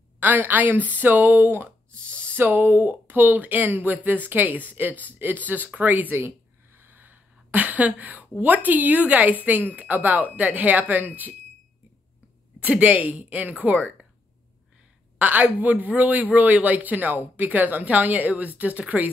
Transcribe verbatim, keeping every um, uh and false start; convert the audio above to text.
I, I am so, so pulled in with this case. It's, it's just crazy. What do you guys think about that happened today in court? I, I would really, really like to know, because I'm telling you, it was just a crazy.